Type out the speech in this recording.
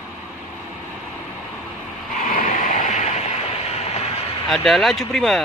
Ada Laju Prima.